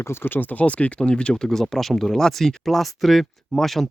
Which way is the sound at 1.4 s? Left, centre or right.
Centre.